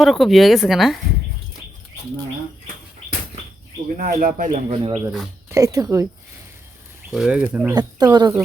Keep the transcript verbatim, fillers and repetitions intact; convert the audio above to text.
বড় কপি হয়ে গেছে কেনা? না, কবি না আইলা পাইলাম কোনে বাজারে। তাই তো কই। কই হয়ে গেছে না? এত বড়।